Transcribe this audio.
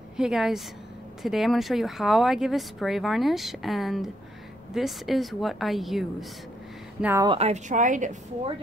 Hey guys, today I'm going to show you how I give a spray varnish, and this is what I use. Now, I've tried four